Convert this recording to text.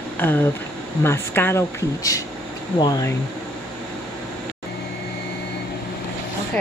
Of Moscato peach wine. Okay.